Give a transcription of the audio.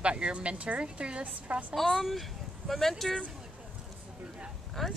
About your mentor through this process? My mentor, I